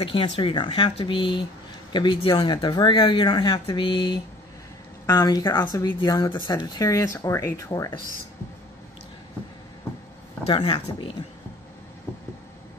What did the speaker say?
Cancer, you don't have to be. You could be dealing with the Virgo, you don't have to be. You could also be dealing with a Sagittarius or a Taurus. Don't have to be.